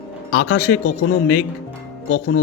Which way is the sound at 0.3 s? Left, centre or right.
Left.